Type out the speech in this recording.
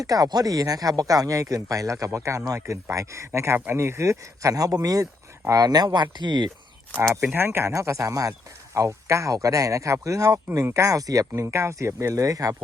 ก้าวพอดีนะครับบ่ก้าวใหญ่เกินไปแล้วก็บ่ก้าวน้อยเกินไปนะครับ อันนี้คือขันเฮาบ่มี แนววัดที่ เป็นทางการเฮาก็สามารถเอาก้าวก็ได้นะครับ คือเฮา1ก้าวเสียบ1ก้าวเสียบได้เลยครับ